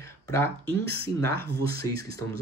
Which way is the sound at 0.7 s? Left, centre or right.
Right.